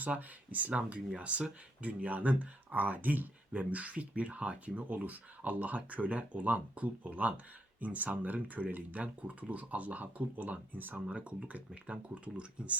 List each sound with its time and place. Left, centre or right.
0.0 s speech: right
11.0 s speech: right